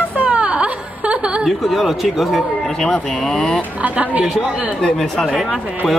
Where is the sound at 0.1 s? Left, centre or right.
Right.